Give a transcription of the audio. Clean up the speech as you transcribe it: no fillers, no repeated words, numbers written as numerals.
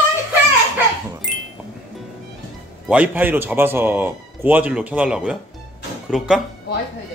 와이파이로 잡아서 고화질로 켜달라고요? 그럴까? 와이파이.